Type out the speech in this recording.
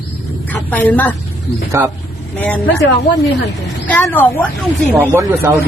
ถัดไปมา ครับ แมน มันจะออกวนอยู่หั่นติ แมนออกว่าลงสิ ออกบนอยู่เสา